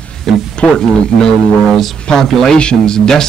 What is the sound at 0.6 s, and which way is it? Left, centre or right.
Speech, centre.